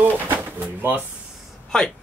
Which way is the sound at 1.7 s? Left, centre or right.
Centre.